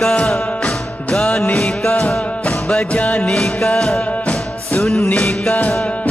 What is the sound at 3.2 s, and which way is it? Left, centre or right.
Music, centre.